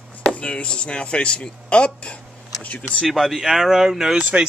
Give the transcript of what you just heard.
Nose is now facing up. As you can see by the arrow, nose facing.